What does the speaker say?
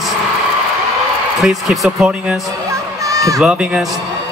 Please keep supporting us, keep loving us.